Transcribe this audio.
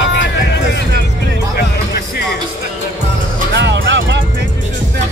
No, not my picture. Just snap.